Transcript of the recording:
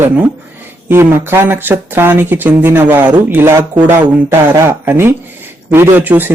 ఈ మఖా నక్షత్రానికి చెందిన వారు ఇలా కూడా ఉంటారా అని వీడియో చూసిన.